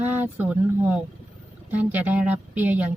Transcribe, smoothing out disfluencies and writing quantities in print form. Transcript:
506 ท่านจะได้รับเบี้ยยัง